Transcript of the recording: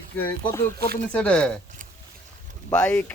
কত কত নিচে রে? ভাই?